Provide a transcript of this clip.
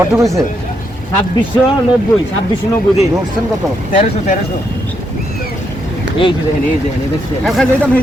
কত কইছে? 2690, 2690 দে। ধরছেন কত? 1300, 1300। এই যে দেখেন, এই দেখেন, এই দেখছেন।